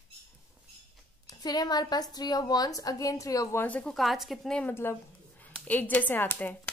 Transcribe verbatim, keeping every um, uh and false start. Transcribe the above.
फिर है हमारे पास Three of Wands, again Three of Wands। देखो कार्ड्स कितने मतलब एक जैसे आते हैं।